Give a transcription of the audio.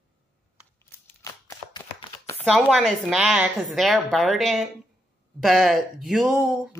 Someone is mad because they're burdened, but you